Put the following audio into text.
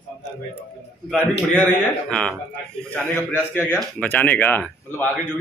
Driving बढ़िया रही है। हाँ, बचाने का प्रयास किया गया। बचाने का मतलब आगे जो।